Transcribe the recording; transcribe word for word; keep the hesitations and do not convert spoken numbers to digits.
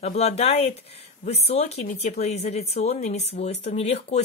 Обладает высокими теплоизоляционными свойствами, легко.